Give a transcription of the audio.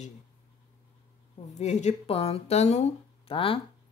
O verde pântano, tá?